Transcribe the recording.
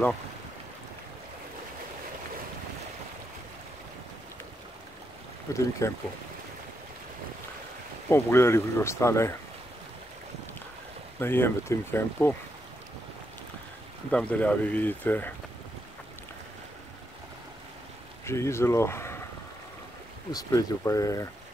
V tem kampu. Bomo pogledali, koliko stane najem v tem kampu. Tam v daljavi vidite že Izolo, v ospredju pa je.